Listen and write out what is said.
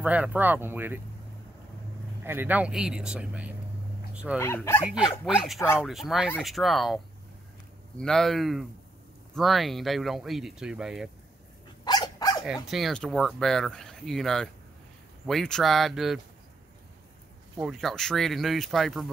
Never had a problem with it, and they don't eat it so bad. So if you get wheat straw that's mainly straw, no grain, they don't eat it too bad, and it tends to work better. You know, we've tried to, what would you call it, shredded newspaper.